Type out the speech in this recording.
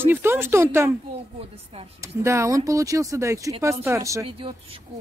Не в том, что он там... Полгода старше. Да, он получился, да, их чуть постарше. Он придет в школу.